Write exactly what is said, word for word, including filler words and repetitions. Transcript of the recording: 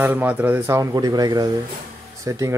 மாற்றுறது, சவுண்ட் கூட்டி குறைக்கிறது, செட்டிங்.